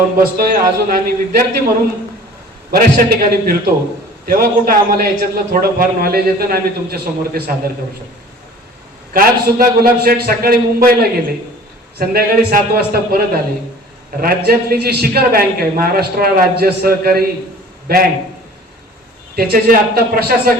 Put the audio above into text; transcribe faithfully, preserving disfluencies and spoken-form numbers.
बसतोय. अजून आम्ही विद्यार्थी म्हणून बऱ्याचशा ठिकाणी फिरतो, तेव्हा कुठं आम्हाला याच्यातलं थोडंफार नॉलेज येतं आणि आम्ही तुमच्या समोर ते सादर करू शकतो. काल सुद्धा गुलाबशेठ सकाळी मुंबईला गेले, संध्याकाळी सात वाजता परत आले. राज्यातली जी शिखर बँक आहे, महाराष्ट्र राज्य सहकारी बँक, त्याचे जे आत्ता प्रशासक.